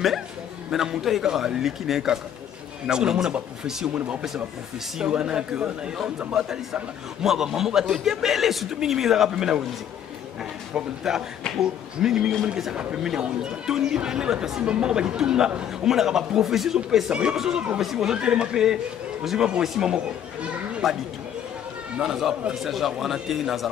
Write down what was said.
Mais na moto aye kaka, aleki na ye kaka. So namona baprophétie, omona baopesa baprophétie wana ke wana yo Nzambe atalisanga mwa bamama batondi ebele, surtout mingimingi ezalaka pembeni na wenze. Po mingimingi omoniki ezalaka pembeni ya wenze, batondi ebele, bato basimba mbongo, bakitunga, omonaka baprophétie ezopesama. Yo mpe sozo prophétie ozotelema mpe ozwi baprophétie moko? Pas du tout. Nga naza baprophétie ya genre wana te, nazala.